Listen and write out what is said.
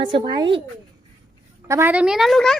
มาเซอร์ไพรส์ ระบายตรงนี้นะลูกนะ